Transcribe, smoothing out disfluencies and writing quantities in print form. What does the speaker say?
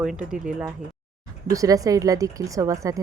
Point दिलेला आहे. दुसऱ्या साईडला देखील 7.25.